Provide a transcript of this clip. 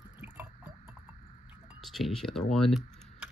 Let's change the other one.